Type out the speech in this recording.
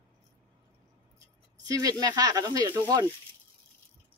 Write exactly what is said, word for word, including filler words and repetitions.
ชีวิตแม่ค้าก็ต้องสิทุกคน